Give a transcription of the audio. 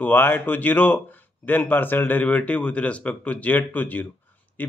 to y to 0, then partial derivative with respect to z to 0. If